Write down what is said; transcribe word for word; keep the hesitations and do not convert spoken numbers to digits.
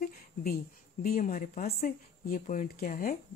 B. B हमारे पास ये point क्या है?